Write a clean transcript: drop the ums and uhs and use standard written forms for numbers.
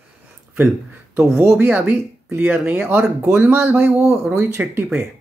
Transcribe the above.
Film, तो वो भी अभी क्लियर नहीं है। और गोलमाल भाई वो रोहित शेट्टी पे है।